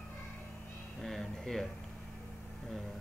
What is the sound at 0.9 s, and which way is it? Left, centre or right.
Speech, centre.